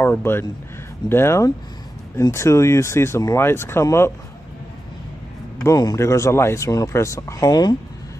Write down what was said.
Power button down until you see some lights come up. Boom, there goes the lights. We're gonna press home.